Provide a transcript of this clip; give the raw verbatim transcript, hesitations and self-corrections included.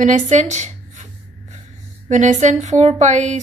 When I send when I send four pi.